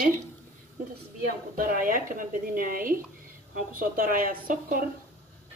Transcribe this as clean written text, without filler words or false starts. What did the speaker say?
Intaas biyaan ku darayaa, kama badinaayay. Waxaan kusoo darayaa sokor.